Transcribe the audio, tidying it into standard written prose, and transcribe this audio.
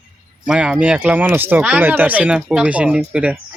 মানে আমি একলা মানুষ তো কুলাইতে পারছি না, খুব বেশি করে।